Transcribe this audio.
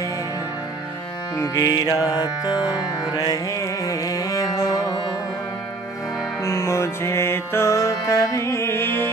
गिरा तो रहे हो, मुझे तो कभी।